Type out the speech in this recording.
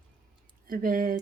Evet.